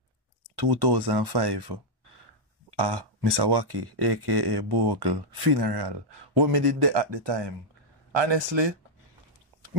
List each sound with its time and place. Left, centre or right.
0.6 s speech: right
2.8 s speech: right